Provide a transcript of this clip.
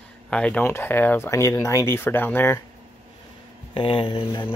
I don't have, I need a 90 for down there, and a